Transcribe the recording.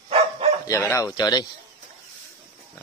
Giờ bắt đầu chờ đi.